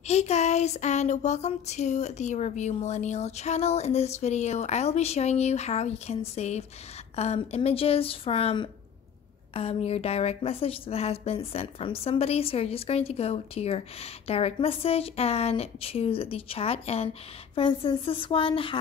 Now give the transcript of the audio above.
Hey guys, and welcome to the Review Millennial channel. In this video, I'll be showing you how you can save images from your direct message that has been sent from somebody. So you're just going to go to your direct message and choose the chat. And for instance, this one